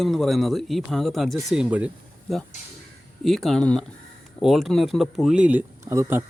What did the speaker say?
എന്ന് പറയുന്നത് ഈ ഭാഗത്ത് അഡ്ജസ്റ്റ് ചെയ്യുമ്പോൾ ഇതാ ഈ കാണുന്ന ഓൾട്ടർനേറ്ററിൻ്റെ പുള്ളിയിൽ അത്